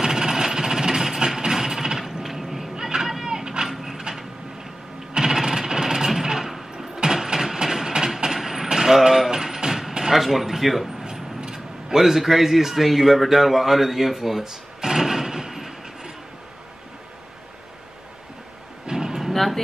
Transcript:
I just wanted to kill. What is the craziest thing you've ever done while under the influence? Nothing.